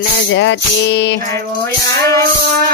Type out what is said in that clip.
જતી. આવ્યો આવ્યો.